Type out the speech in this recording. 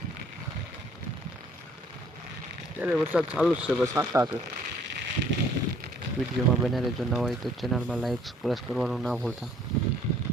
અત્યારે વરસાદ ચાલુ જ છે, બસ આટા છે. વિડીયોમાં બન્યા રહેજો. ન હોય તો ચેનલમાં લાઈક, સબસ્ક્રાઈબ કરવાનું ના ભૂલતા.